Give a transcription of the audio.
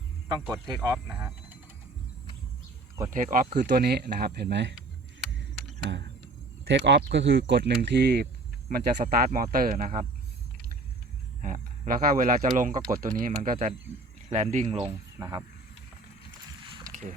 ต้องกด take off นะฮะ กด take off คือตัวนี้นะครับ เห็นไหม take off ก็คือกดหนึ่งทีมันจะ start มอเตอร์นะครับ ฮะแล้วก็เวลาจะลงก็กดตัวนี้มันก็จะ landing ลงนะครับ โอเค